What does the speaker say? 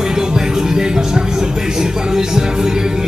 Go back to the day, what you in the basement. The problem is not feeling everything.